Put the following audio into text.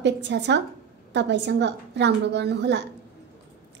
अपेक्षा छ तपाईसँग, राम्रो गर्नुहोला।